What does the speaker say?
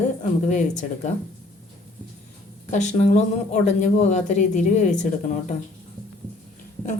നമുക്ക് വേവിച്ചെടുക്കാം. കഷ്ണങ്ങളൊന്നും ഉടഞ്ഞു പോകാത്ത രീതിയിൽ വേവിച്ചെടുക്കണം കേട്ടോ.